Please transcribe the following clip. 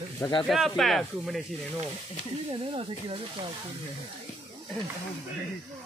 Siapa aku mene sini no. Sini no, sekira aku.